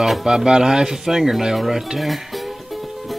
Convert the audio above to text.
Off by about a half a fingernail right there.